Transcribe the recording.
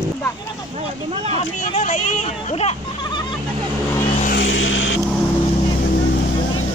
Kami dah lagi. Udah.